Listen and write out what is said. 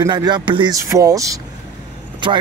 The Nigerian police force trying.